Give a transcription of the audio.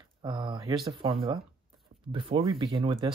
Here's the formula. Before we begin with this,